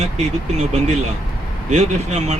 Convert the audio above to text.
ಇದಕ್ಕೆ ನೀವು ಬಂದಿಲ್ಲ, ದೇವ್ರ ದರ್ಶನ.